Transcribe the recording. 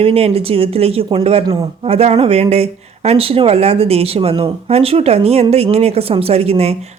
അനുവിനെ എന്റെ ജീവിതത്തിലേക്ക് കൊണ്ടുവരണോ? അതാണോ വേണ്ടേ? അൻഷിന് വല്ലാതെ ദേഷ്യം വന്നു. അൻഷൂട്ടാ, നീ എന്താ ഇങ്ങനെയൊക്കെ സംസാരിക്കുന്നേ?